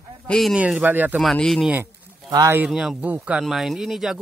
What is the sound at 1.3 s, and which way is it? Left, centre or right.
Speech, centre.